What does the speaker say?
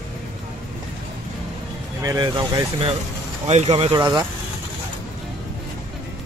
मैं ले लेता हूँ गाइस, इसमें ऑयल कम है थोड़ा सा।